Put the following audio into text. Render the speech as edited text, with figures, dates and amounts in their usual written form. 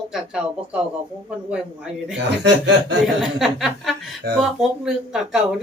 กับเก้า บ่เก้ากับหก มันอวยหัวอยู่เนี่ย ครับ นี่แหละ ครับ บ่ 61 กับ